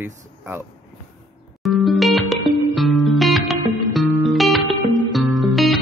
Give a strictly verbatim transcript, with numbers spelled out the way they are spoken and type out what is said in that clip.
Peace out.